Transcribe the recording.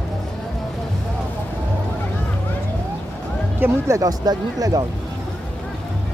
Aqui é muito legal, cidade muito legal.